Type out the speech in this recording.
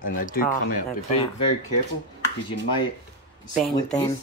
And they do come out, but be very careful because you may split bend them.